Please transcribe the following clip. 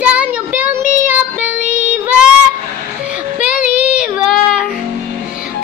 Down, you build me up, believer, believer.